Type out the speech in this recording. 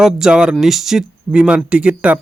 যাওয়ার নিশ্চিত বিমান টিকিটটা।